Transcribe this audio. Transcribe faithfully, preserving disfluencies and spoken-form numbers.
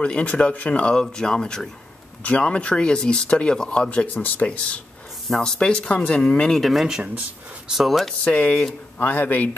For the introduction of geometry. Geometry is the study of objects in space. Now, space comes in many dimensions. So let's say I have a